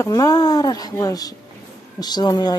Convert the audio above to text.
Marra leḥwayej. Necc d umi.